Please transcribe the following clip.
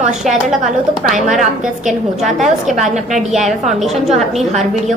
Moisturiser लगा लो तो primer आपका स्किन हो जाता है। उसके बाद मैं अपना DIY foundation जो अपनी हर वीडियो।